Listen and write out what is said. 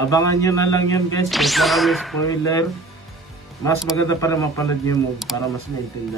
Abangan nyo na lang yun guys, kahit marami spoiler. Mas maganda para mapanood nyo yung movie para mas maintindihan.